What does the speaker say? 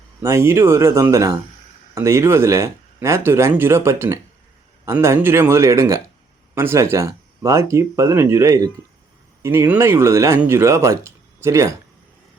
நான் 20 ரூபா தந்தேனா, அந்த 20இல் நேற்று ஒரு 5 ரூபா பற்றினேன். அந்த 5 ரூபா முதல்ல எடுங்க, மனசிலாச்சா? பாக்கி 15 ரூபா இருக்குது. இனி இன்னைக்கு உள்ளதில் 5 ரூபா பாக்கி, சரியா?